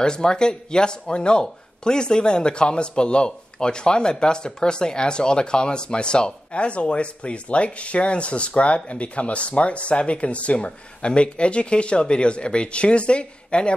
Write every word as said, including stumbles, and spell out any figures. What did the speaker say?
Market? Yes or no? Please leave it in the comments below. I'll try my best to personally answer all the comments myself. As always, please like, share, and subscribe and become a smart, savvy consumer. I make educational videos every Tuesday and every